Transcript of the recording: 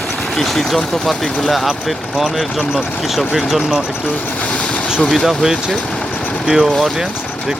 কৃষি যন্ত্রপাতিগুলো আপডেট হওয়ার জন্য কৃষকের জন্য একটু সুবিধা হয়েছে। প্রিয় অডিয়েন্স।